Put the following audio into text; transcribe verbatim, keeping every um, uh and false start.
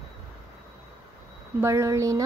ಬೆಳ್ಳುಳ್ಳಿನ.